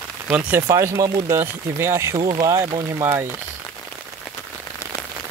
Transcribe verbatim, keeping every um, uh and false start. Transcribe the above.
Quando você faz uma mudança que vem a chuva, ah, é bom demais.